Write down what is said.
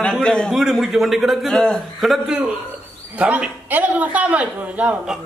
வீடு முடிக்க வேண்டி கிடக்கு கிடக்கு தம்பி. எனக்கு சாமான்.